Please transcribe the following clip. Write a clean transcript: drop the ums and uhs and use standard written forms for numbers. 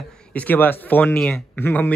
इसके पास फ़ोन नहीं है। मम्मी।